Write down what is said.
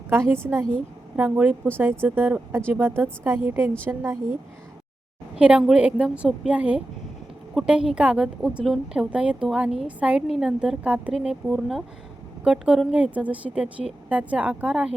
काहीच नाही. रांगोळी पुसायचं तर अजिबातच काही टेन्शन नाही. ही रांगोळी एकदम सोपी आहे. कुठेही कागद उचलून ठेवता येतो आणि साईडनी नंतर कात्रीने पूर्ण कट करून घ्यायचं, जशी त्याचा आकार आहे.